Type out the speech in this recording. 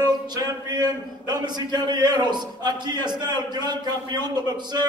Champion, damas y caballeros, aquí está el gran campeón de boxeo.